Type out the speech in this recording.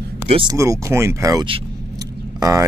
This little coin pouch I